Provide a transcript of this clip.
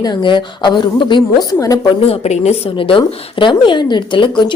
வேணாங்க, அவ ரொம்பவே மோசமான பொண்ணு அப்படின்னு சொன்னதும் ரம்யா அந்த இடத்துல கொஞ்சம்